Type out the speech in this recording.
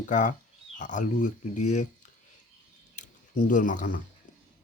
লঙ্কা আলু একটু দিয়ে সুন্দর মাখানা।